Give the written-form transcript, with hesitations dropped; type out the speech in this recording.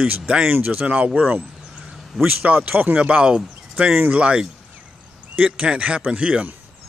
These dangers in our world. We start talking about things like it can't happen here.